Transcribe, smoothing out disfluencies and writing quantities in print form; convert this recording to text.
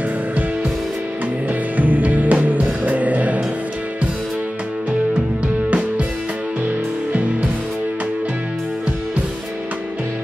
If you'd left.